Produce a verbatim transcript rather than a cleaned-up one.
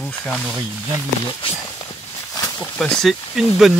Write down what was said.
Vous faire un oreiller bien douillet pour passer une bonne